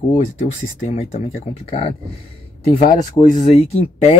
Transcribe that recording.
Coisa, tem o sistema aí também que é complicado. Tem várias coisas aí que impedem.